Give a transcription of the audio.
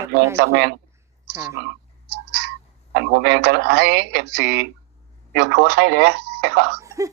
แม่นครับแม่น ค่ะ อันบ่แม่นก็ให้ FC ยกโทษให้เด้